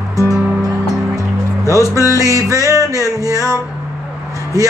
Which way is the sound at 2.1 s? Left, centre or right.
Right.